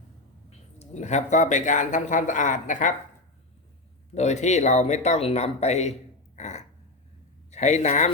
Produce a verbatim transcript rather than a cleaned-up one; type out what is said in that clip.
นะครับ ก็เป็นการทำความสะอาดนะครับ โดยที่เราไม่ต้องนำไป ใช้น้ำ